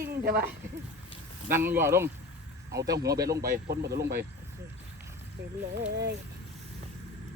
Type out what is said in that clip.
ใช่ไหม นั่งย่อลง เอาแต่หัวเบ็ดลงไปพ้นเบ็ดลงไป ไปเลย